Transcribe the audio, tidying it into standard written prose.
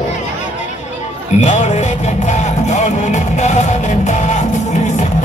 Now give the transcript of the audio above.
ನಾಳೆ ನಾನು ನಿನ್ನ ನೆಂಟ.